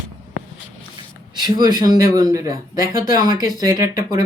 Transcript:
শুভ সন্ধে বন্ধুরা, দেখো তো আমাকে সোয়েটারটা পরে।